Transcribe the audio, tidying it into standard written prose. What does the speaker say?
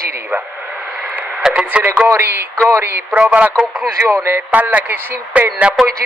Riva. Attenzione Gori, Gori prova la conclusione, palla che si impenna, poi.